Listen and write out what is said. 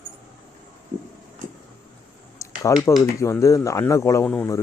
கால் பகுதிக்கு வந்து இந்த அன்னக்குளம்னு ஒன்று.